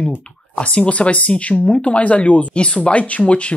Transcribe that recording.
Minuto. Assim você vai se sentir muito mais valioso. Isso vai te motivar.